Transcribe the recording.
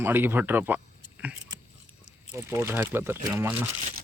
ಅಡುಗೆ ಭಟ್ರಪ್ಪ ಪೌಡ್ರ್ ಹಾಕ್ಲತ್ತಾರ ನಮ್ಮ ಅಣ್ಣ.